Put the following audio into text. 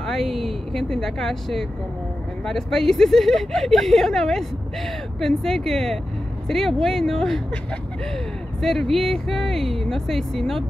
Hay gente en la calle, como en varios países, y una vez pensé que sería bueno ser vieja y no sé si no.